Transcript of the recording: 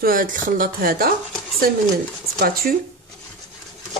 هذا الخلاط هذا أحسن من ال spatule.